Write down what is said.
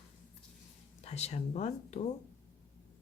다시 한번 또.